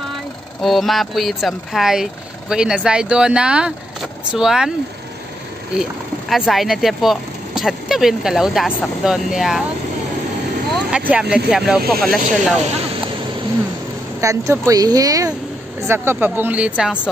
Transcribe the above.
Aw Mapui Champhai vawiin a zai dawn a chuan ih a zaina te pawh that deuhin ka lo dah sak dawn nia. A thiam leh thiam lo pawh ka la hre lo. Kan thupui hi Jacob-a bungli chang.